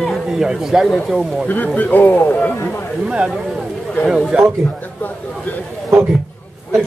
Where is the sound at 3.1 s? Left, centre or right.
Centre.